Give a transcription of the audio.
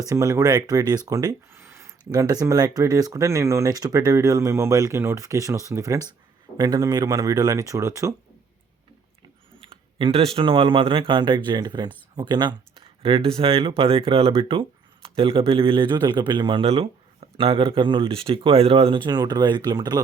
సింబల్ని కూడా యాక్టివేట్ చేసుకోండి. గంట సింబల్ యాక్టివేట్ చేసుకుంటే నేను నెక్స్ట్ పెట్టే వీడియోలు మీ మొబైల్కి నోటిఫికేషన్ వస్తుంది ఫ్రెండ్స్. వెంటనే మీరు మన వీడియోలన్నీ చూడొచ్చు. ఇంట్రెస్ట్ ఉన్న వాళ్ళు మాత్రమే కాంటాక్ట్ చేయండి ఫ్రెండ్స్, ఓకేనా? రెడ్ సాయిలు 10 ఎకరాల బిట్టు, తెలకపల్లి విలేజ్, తెలకపల్లి మండలు, నాగర్ కర్నూలు డిస్టిక్, హైదరాబాద్ నుంచి 125 కిలోమీటర్లు.